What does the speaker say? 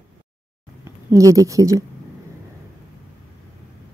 ये देखिए जी।